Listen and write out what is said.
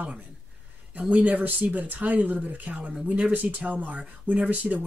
And we never see but a tiny little bit of Calormen. We never see Telmar. We never see the